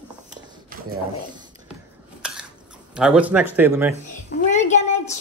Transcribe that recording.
Yeah. All right, what's next, Taylor May? We're gonna